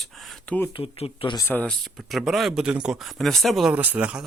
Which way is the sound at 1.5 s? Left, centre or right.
Centre.